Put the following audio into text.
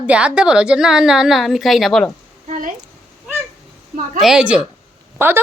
দে, আধ দে, বলো যে না না না আমি খাই না, বলো। এই যে পাও।